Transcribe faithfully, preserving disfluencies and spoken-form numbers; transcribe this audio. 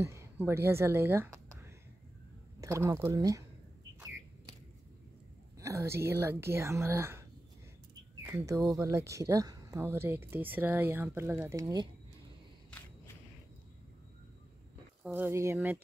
बढ़िया चलेगा थर्माकोल में। और ये लग गया हमारा दो वाला खीरा और एक तीसरा यहाँ पर लगा देंगे। और ये मेथी।